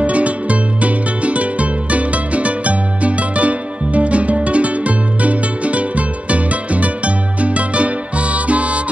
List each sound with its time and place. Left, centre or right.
0.0 s music: right